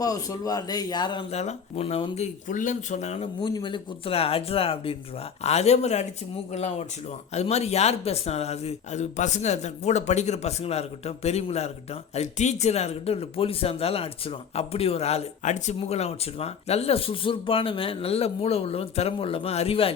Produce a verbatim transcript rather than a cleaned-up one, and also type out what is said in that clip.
அவர் சொல்லுவார், டேய் யாராக இருந்தாலும் உன்னை வந்து குள்ளன்னு சொன்னாங்கன்னா மூஞ்சி மேலே குத்துறா அட்ரா அப்படின்றவா. அதே மாதிரி அடித்து மூக்கெல்லாம் உடச்சிடுவான். அது மாதிரி யார் பேசினாலும் அது அது பசங்க கூட படிக்கிற பசங்களாக இருக்கட்டும், பெரியவங்களாக இருக்கட்டும், அது டீச்சராக இருக்கட்டும், இல்லை போலீஸாக இருந்தாலும் அடிச்சிடுவான். அப்படி ஒரு ஆள் அடித்து மூக்கெல்லாம் உடச்சிடுவான். நல்ல சுறுசுறுப்பானவன், நல்ல மூளை உள்ளவன், திறமை உள்ளவன், அறிவாளி.